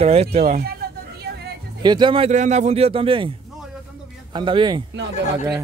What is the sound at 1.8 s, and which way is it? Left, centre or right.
A man's voice, centre.